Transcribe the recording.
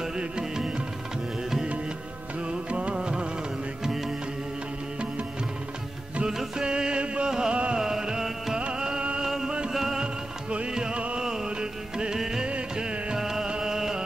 की, मेरी जुबान की। जुल्फे बहारा का मजा कोई और ले गया।